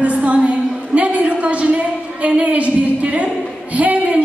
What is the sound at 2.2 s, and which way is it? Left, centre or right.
Speech, right.